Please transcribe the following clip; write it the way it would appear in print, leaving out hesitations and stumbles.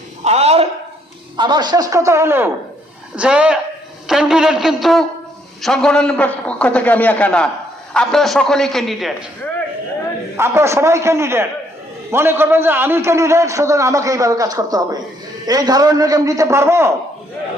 আর আমার শেষ কথা হলো যে ক্যান্ডিডেট কিন্তু সংগঠনের পক্ষ থেকে আমি একা না, আপনারা সকলেই ক্যান্ডিডেট, আপনারা সবাই ক্যান্ডিডেট। মনে করবেন যে আমি ক্যান্ডিডেট, সুতরাং আমাকে এইভাবে কাজ করতে হবে, এই ধারণাকে আমি দিতে পারবো?